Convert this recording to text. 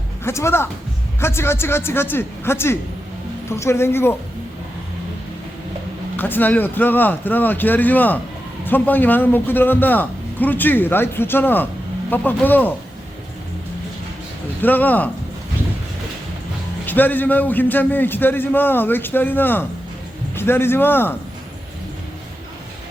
같이 받아. 같이 같이 같이 같이 같이. 턱주가리 당기고 같이 날려. 들어가 들어가. 기다리지 마. 선빵이 반을 먹고 들어간다. 그렇지. 라이트 좋잖아. 빡빡 뻗어. 들어가. 기다리지 말고. 김찬민 기다리지 마. 왜 기다리나? 기다리지 마.